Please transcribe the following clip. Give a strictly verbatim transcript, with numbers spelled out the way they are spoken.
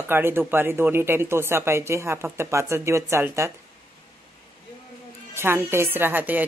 सकाळी दुपारी दोन्ही टाइम तोसा पाहिजे. हा फक्त पाचच दिवस चालतात. छान टेस्ट राहते.